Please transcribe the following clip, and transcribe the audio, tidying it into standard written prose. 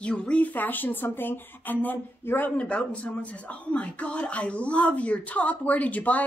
You refashion something and then you're out and about and someone says, oh my God, I love your top. Where did you buy